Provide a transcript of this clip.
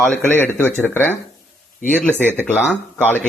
1/4 kilo எடுத்து வச்சிருக்கிறேன். ஈரல் சேர்த்துக்கலாம். 1/4 கிலோ.